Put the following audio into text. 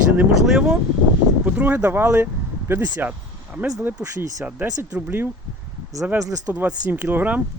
Неможливо. По-друге, давали 50, а ми здали по 60. 10 рублів, завезли 127 кг.